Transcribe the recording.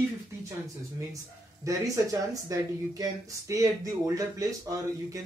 50 chances, means there is a chance that you can stay at the older place or you can